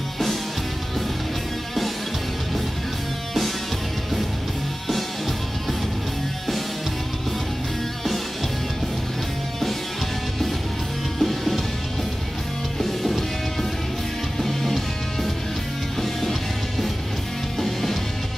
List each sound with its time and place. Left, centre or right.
11.1 s music: centre
12.7 s music: centre
16.0 s music: centre
17.6 s music: centre